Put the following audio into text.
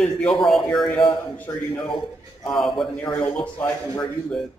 Is the overall area. I'm sure you know what an aerial looks like and where you live.